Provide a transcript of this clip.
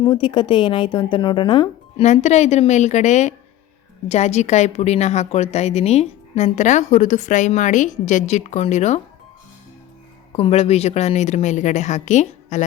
Smoothie ಕತೆ ಏನಾಯಿತು ಅಂತ ನೋಡೋಣ. ನಂತರ ಇದ್ರ ಮೇಲ್ಗಡೆ ಜಾಜಿಕಾಯಿ ಪುಡಿನ ಹಾಕ್ಕೊಳ್ತಾ ಇದ್ದೀನಿ. ನಂತರ ಹುರಿದು ಫ್ರೈ ಮಾಡಿ ಜಜ್ಜಿಟ್ಕೊಂಡಿರೋ ಕುಂಬಳ ಬೀಜಗಳನ್ನು ಇದ್ರ ಮೇಲ್ಗಡೆ ಹಾಕಿ.